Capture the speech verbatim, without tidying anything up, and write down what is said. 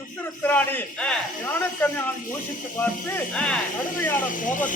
இருக்கிறானே ஞானக்கண்ணால் யோசித்து பார்த்து கடுமையான கோப.